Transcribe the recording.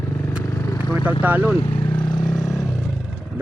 Mga taltalon.